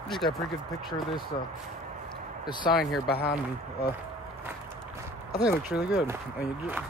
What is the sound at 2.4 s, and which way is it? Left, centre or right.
Speech, centre.